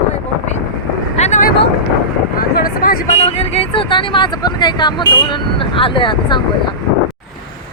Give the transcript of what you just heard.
वैभव मी आहे ना वैभव, थोडंसं भाजीपाला वगैरे घ्यायचं होतं आणि माझं पण काही काम होतं म्हणून आलोय आता सांगोला.